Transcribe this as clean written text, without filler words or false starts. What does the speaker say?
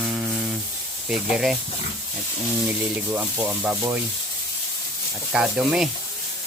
Pigere. At nililiguan po ang baboy. At kadumi.